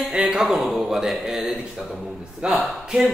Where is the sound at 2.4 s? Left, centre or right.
Right.